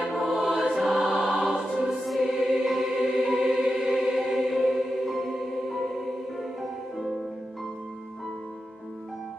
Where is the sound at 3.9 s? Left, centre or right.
Centre.